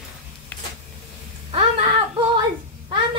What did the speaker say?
I'm out, boys. I'm